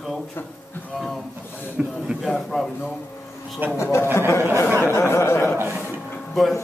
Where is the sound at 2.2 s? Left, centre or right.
Centre.